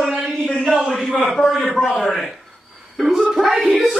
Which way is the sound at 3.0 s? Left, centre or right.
Centre.